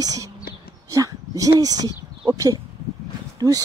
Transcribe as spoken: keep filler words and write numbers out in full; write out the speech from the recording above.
Ici. Viens, viens ici, au pied. Doucement.